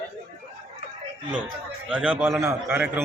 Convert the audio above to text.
లో ప్రజాపాలన కార్యక్రమం.